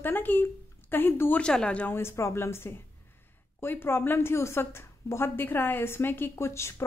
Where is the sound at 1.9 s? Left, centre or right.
Left.